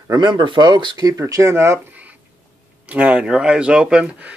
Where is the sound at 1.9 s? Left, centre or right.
Right.